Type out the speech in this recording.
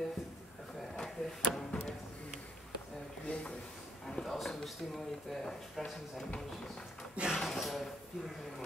Active, and we have to be creative, and it also stimulate expressions and emotions, feelings and emotions.